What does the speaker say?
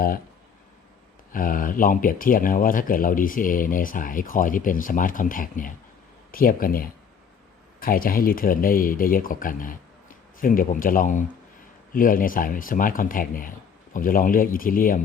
ลองเปรียบเทียบนะว่าถ้าเกิดเรา DCA ในสาย coin ที่เป็น Smart Contract เนี่ย เทียบกันเนี่ย ใครจะให้ Return ได้เยอะกว่ากันนะ ซึ่งเดี๋ยวผมจะลอง เลือกในสาย Smart Contract เนี่ย ผมจะลองเลือก Ethereum.